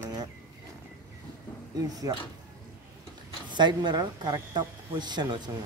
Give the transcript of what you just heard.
ஈஸியாக side mirror கரெக்டாக position வச்சுங்க.